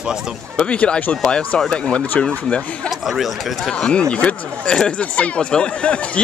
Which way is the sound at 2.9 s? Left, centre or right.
Centre.